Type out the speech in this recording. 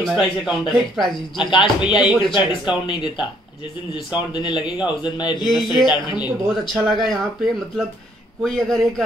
Price का counter है। Price. आकाश भैया 1 रुपया डिस्काउंट नहीं देता, जिस दिन डिस्काउंट देने लगेगा उस दिन मैं ये हमको बहुत अच्छा लगा यहाँ पे। मतलब कोई अगर एक